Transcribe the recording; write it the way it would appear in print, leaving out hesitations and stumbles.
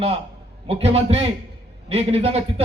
ముఖ్యమంత్రి, నీకు నిజంగా చిత్త